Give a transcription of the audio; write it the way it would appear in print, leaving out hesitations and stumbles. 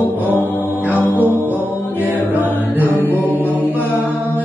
Nyankopɔn Awurade.